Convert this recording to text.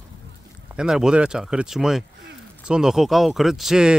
옛날 모델 했자. 그렇지, 주머니 손 넣고 까고. 그렇지.